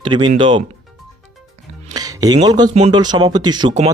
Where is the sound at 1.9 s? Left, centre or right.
Centre.